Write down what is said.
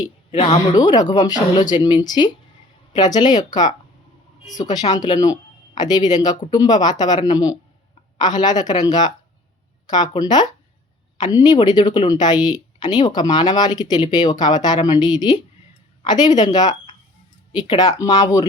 రాముడు రఘువంశంలో జన్మించి ప్రజల యొక్క సుఖశాంతులను, అదేవిధంగా కుటుంబ వాతావరణము ఆహ్లాదకరంగా కాకుండా అన్ని ఒడిదుడుకులు ఉంటాయి అని ఒక మానవాళికి తెలిపే ఒక అవతారం అండి ఇది. అదేవిధంగా ఇక్కడ మా ఊర్లో.